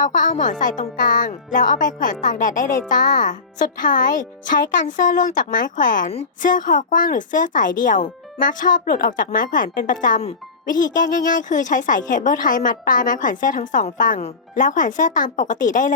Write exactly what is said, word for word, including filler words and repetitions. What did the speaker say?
เราก็เอาหมอนใส่ตรงกลาง แล้วเอาไปแขวนตากแดดได้เลยจ้า สุดท้ายใช้กันเสื้อร่วงจากไม้แขวน เสื้อคอกว้างหรือเสื้อสายเดี่ยว มักชอบหลุดออกจากไม้แขวนเป็นประจำ วิธีแก้ง่ายๆ คือใช้สาย cable tie มัดปลายไม้แขวนเสื้อทั้งสองฝั่ง แล้วแขวนเสื้อตามปกติได้เลย